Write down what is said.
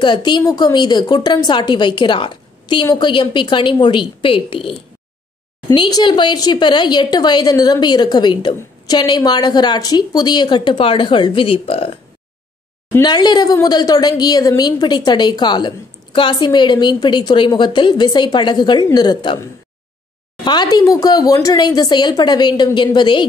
திமுக மீது குற்றம் சாட்டி வைக்கிறார். திமுக எம்பி கனிமொழி பேட்டி. நீச்சல் பயிற்சி பெற 8 வயது நிரம்பி இருக்க வேண்டும். சென்னை மாநகராட்சி புதிய கட்டுப்பாடுகள் விதிப்பு. நள்ளிரவு முதல் தொடங்கியது மீன்பிடி தடை காலம். காசிமேடு மீன்பிடி துறைமுகத்தில் விசை படகுகள் நிறுத்தம். அதிமுக ஒன்றிணைந்து செயல்பட வேண்டும் என்பதே.